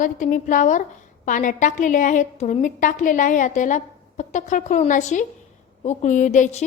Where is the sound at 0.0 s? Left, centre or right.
Left.